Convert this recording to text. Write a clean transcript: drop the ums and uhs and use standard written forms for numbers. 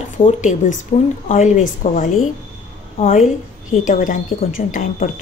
4 table spoon oil వేసుకోవాలి. Oil heat అవ్వడానికి కొంచెం టైం పడుతుంది.